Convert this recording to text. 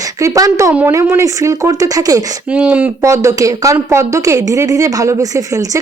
কৃপান্ত মনে মনে ফিল করতে থাকে পদ্মকে, কারণ পদ্মকে ধীরে ধীরে ভালোবেসে ফেলছে।